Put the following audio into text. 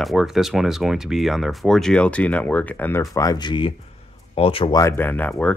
Network. This one is going to be on their 4G LTE network and their 5G ultra wideband network.